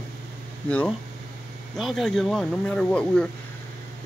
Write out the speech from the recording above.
You know? We all got to get along, no matter what we're.